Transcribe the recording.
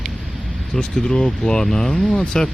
Трошки другого плану. Ну, а це.